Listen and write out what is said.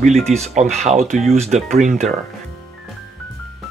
On how to use the printer.